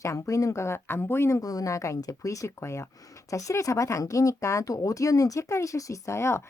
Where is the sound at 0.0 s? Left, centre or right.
Left.